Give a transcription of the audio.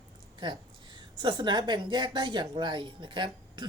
ครับ ศาสนาแบ่งแยกได้อย่างไรนะครับ